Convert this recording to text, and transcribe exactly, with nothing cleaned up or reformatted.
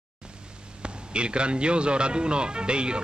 Il grandioso raduno dei